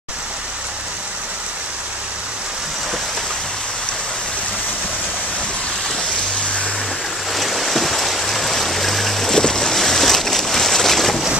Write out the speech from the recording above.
(no speech)